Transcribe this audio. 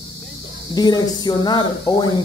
Direccionar o